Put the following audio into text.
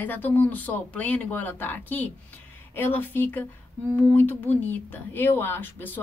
Tá tomando sol pleno, igual ela tá aqui, ela fica muito bonita, eu acho, pessoal.